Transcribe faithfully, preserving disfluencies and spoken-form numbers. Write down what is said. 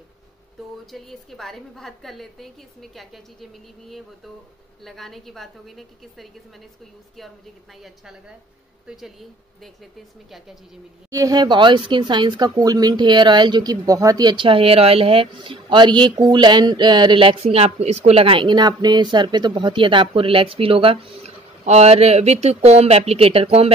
तो चलिए इसके बारे में बात कर लेते हैं कि इसमें क्या क्या चीज़ें मिली हुई हैं। वो तो लगाने की बात हो गई ना कि किस तरीके से मैंने इसको यूज़ किया और मुझे कितना ही अच्छा लग रहा है। तो चलिए देख लेते हैं इसमें क्या क्या चीज़ें मिली हैं। ये है wow skin science का cool mint hair oil, जो कि बहुत ही अच्छा हेयर ऑयल है और ये cool and relaxing, आप इसको लगाएंगे ना अपने सर पे तो बहुत ही ज़्यादा आपको रिलैक्स फील होगा। और with comb applicator, comb.